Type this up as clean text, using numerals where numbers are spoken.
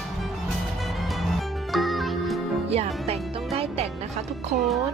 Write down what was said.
อยากแต่งต้องได้แต่งนะคะทุกคน